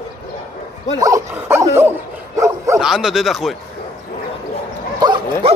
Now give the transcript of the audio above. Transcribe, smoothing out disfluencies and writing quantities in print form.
ولا ده عنده قد إيه ده يا أخويا؟ إيه؟